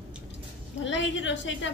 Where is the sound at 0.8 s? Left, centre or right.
Left.